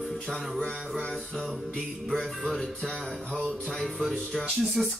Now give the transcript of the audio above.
Tryna ride, ride slow. Deep breath for the tide, hold tight for the stride. Jesus.